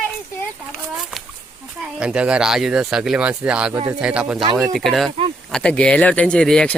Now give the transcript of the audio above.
आणि त्या राज सगळे माणसं ते अगोदरच आहेत. आपण जाऊ तिकडं. आता गेल्यावर त्यांचे रिॲक्शन.